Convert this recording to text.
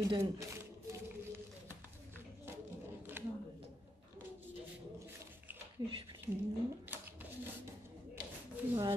Donne. Que je plie bien. Voilà.